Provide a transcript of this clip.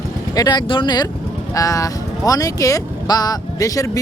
এটা এক ধরনের অনেকে বা দেশের।